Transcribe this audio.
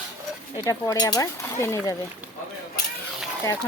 এটা পরে আবার টেনে যাবে। তো এখন।